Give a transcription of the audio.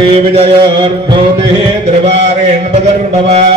విజయోర్భూతిః ధ్రువారేణ పదర్మమ.